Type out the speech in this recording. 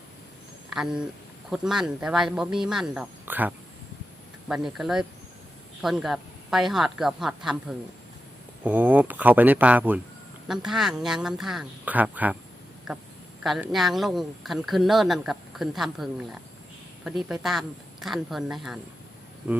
อันขุดมันแต่ว่าบ่มีมันดอก ครับ บัดนี้ก็เลยเพิ่นก็ไปหอดเกือบหอดทำผึ่ง โอ้เข้าไปในป่าพุ่น น้ำทางยางน้ำทาง ครับครับ กับยางลงคันขึ้นเนินนั่นกับขึ้นทำผึ่งแหละพอดีไปตามท่านเพิ่นในหัน อื